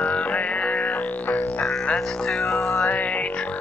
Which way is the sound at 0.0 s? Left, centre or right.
Left.